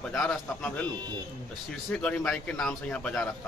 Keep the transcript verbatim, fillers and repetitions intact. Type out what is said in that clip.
बाजार स्थापना भेल नु, तो शीर्षे गढ़ी माई के नाम से यहाँ बाजार।